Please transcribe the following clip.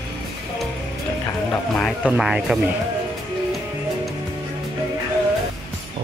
กระถางดอกไม้ต้นไม้ก็มี